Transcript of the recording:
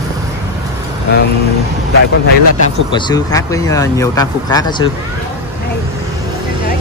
Tại con thấy là trang phục của sư khác với nhiều trang phục khác hả sư?